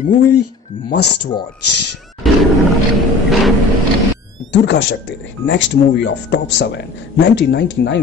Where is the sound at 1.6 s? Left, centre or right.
Left.